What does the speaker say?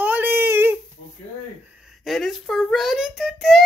Ollie! Okay. It is for ready to